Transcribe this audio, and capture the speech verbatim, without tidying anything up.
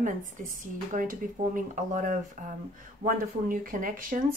This year. You're going to be forming a lot of um, wonderful new connections.